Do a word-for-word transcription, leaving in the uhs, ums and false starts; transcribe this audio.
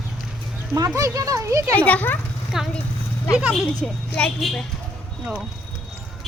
মাথায় কেন? ই কেন? দেখো কামড়ে। কি কামড়ে দিচ্ছে? লাইট। ও।